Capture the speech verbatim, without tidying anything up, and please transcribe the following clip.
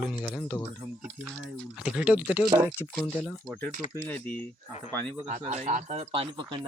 निघाला ना तो बघ. गरम किती आहे? तिकडे ठेव, तिथे ठेव डायरेक्ट चिपकवून त्याला. वॉटर प्रूफिंग आहे ती. आता पाणी बघ कसलं जाईल. आता पाणी पकडणार.